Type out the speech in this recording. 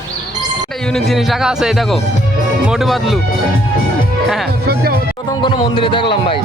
একটা ইউনিক জিনিস রাখা আছে, এই দেখো মোটু পাতলু। হ্যাঁ, প্রথম কোনো মন্দিরে দেখলাম ভাই।